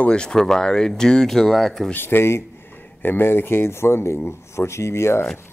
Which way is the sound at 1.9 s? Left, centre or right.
Left.